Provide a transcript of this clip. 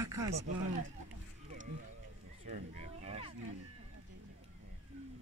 Cars, wow. I saw him go past.